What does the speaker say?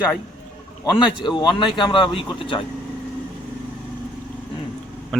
চাই, অন্যায়কে আমরা ই করতে চাই।